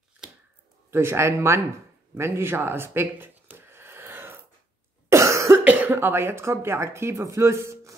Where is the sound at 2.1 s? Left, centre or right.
Right.